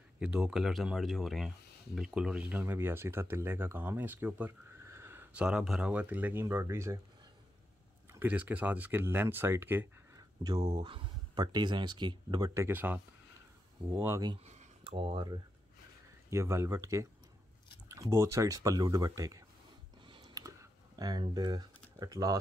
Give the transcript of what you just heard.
ये दो कलर्स मर्ज हो रहे हैं, बिल्कुल ओरिजिनल में भी ऐसी था। तिल्ले का काम है इसके ऊपर, सारा भरा हुआ है तिल्ले की एम्ब्रॉयडरी से। फिर इसके साथ इसके लेंथ साइड के जो पट्टीज़ हैं इसकी दुपट्टे के साथ वो आ गई, और ये वेलवेट के बोथ साइड्स पल्लू दुपट्टे के। And at last.